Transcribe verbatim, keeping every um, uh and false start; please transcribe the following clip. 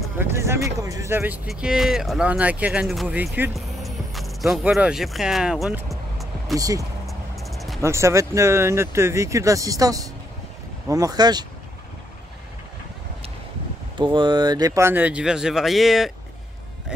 Donc les amis, comme je vous avais expliqué, là on a acquis un nouveau véhicule. Donc voilà, j'ai pris un Renault ici. Donc ça va être notre véhicule d'assistance, remorquage, pour euh, les pannes diverses et variées.